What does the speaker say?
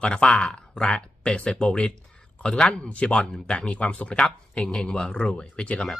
กอตาฟาและเปเซโปลิสขอทุกท่านเชียร์บอลแบบมีความสุขนะครับเฮงๆรวยไว้เจอกันใหม่。